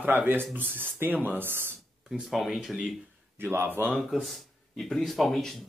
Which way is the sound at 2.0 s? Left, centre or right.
Centre.